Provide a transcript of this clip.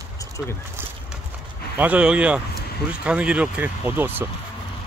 저쪽이네. 맞아, 여기야. 우리 집 가는 길이 이렇게 어두웠어.